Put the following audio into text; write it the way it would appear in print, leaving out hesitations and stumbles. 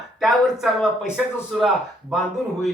त्यावर चालवा पैशाचा सुरा, बांधून होईल.